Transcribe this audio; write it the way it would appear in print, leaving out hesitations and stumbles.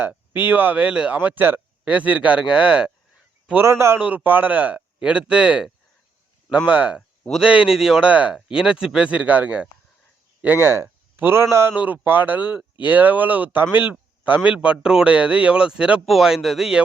பி.வ. வேலு அமைச்சர் பேசியிருக்காருங்க. புறநானூறு பாடலை எடுத்து நம்ம உதயநிதியோட இணைச்சி பேசியிருக்காருங்க. ஏங்க, புறநானூறு பாடல் எவ்வளவு தமிழ் பற்று உடையது, எவ்வளோ சிறப்பு வாய்ந்தது,